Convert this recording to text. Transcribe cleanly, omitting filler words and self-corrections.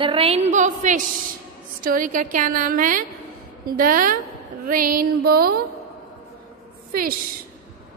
The rainbow fish. Story का क्या नाम है? The rainbow fish.